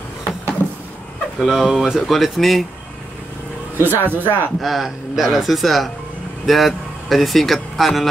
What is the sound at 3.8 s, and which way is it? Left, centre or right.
Speech, right.